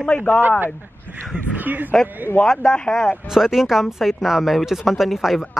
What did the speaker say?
Oh my God! Like, what the heck? So, ito yung campsite namin, which is 125.